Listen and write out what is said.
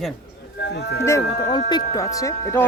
দেবো তো, অল্প একটু আছে। এটা।